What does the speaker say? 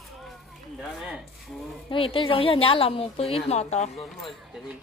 Hnub ib twb zoo yog nyab los mus pw ib hmos tod.